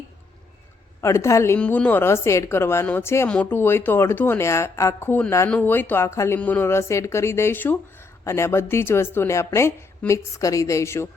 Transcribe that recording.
અડધા લીંબુનો રસ એડ કરવાનો છે. મોટું હોય તો અડધો ને આખું નાનું હોય તો આખા લીંબુનો રસ એડ કરી દઈશું અને આ બધી જ વસ્તુને આપણે મિક્સ કરી દઈશું.